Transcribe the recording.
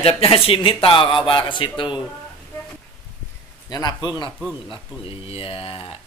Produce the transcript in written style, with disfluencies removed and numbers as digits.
Hadapnya sini toh, kok malah ke situ. Ya nabung, nabung, nabung, iya.